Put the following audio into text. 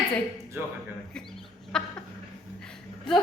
झोका खेळायचं.